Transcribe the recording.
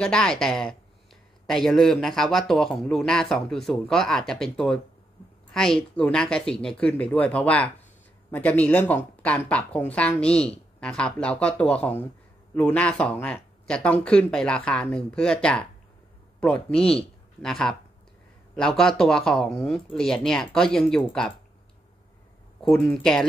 ก็ได้แต่อย่าลืมนะครับว่าตัวของ Luna 2.0 ก็อาจจะเป็นตัว ให้ Luna Classic เนี่ยขึ้นไปด้วย เพราะว่า มันจะมีเรื่องของการปรับโครงสร้างหนี้นะครับ แล้วก็ตัวของ Luna 2อ่ะจะต้องขึ้นไปราคาหนึ่งเพื่อจะ ปลดหนี้นะครับ แล้วก็ตัวของเหรียญเนี่ยก็ยังอยู่กับ คุณแก